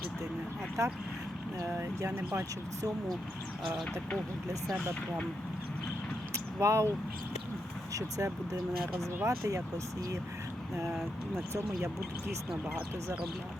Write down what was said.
Дитиною. А так я не бачу в цьому такого для себе прям вау, що це буде мене розвивати якось і на цьому я буду дійсно багато заробляти.